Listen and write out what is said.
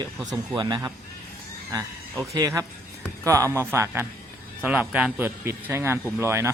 อะพอสมควรนะครับ อ่ะโอเคครับ ก็เอามาฝากกันสำหรับการเปิดปิดใช้งานปุ่มลอยเนาะ